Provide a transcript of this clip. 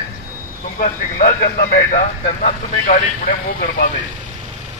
तुमकां सिग्नल जेन्ना मेळटा तेन्नाच तुमी गाडी फुडें मूव करपाक जाय.